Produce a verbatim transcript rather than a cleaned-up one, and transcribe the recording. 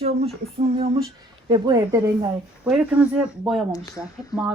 Isınıyormuş ve bu evde rengarenk. Bu evi kırmızıya boyamamışlar. Hep mavi.